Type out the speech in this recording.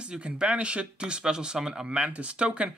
You can banish it to special summon a Mantis token.